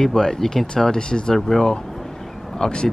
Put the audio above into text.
But you can tell this is the real Oxydol.